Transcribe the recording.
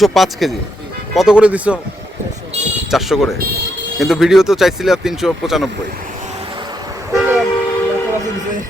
5 KG কত করে দিছো? 400 করে। কিন্তু ভিডিও তো চাইছিল 395।